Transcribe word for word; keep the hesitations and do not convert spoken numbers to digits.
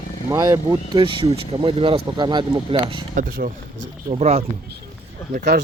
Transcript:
Має бути щучка. Ми йдемо зараз, поки знайдемо пляж. Знаєте що, з- обратно. Не кожен.